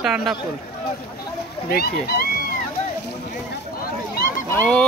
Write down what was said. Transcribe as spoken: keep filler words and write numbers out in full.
टांडा पुल देखिए। ओ।